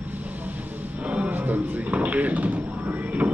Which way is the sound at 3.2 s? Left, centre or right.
Right.